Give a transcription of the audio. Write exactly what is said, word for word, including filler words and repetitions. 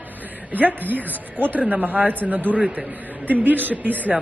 Як їх вкотре намагаються надурити, тим більше після.